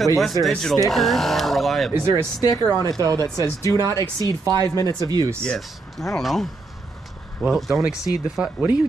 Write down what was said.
Wait, is there a sticker? Less digital is more reliable. Is there a sticker on it though that says do not exceed 5 minutes of use? Yes. I don't know. Well, don't exceed the 5. What are you